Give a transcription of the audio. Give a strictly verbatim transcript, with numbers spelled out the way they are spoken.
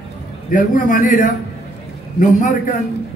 De alguna manera nos marcan.